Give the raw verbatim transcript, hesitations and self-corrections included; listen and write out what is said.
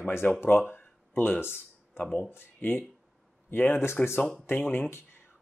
Mas é o Pro Plus, tá bom? E, e aí na descrição tem o link.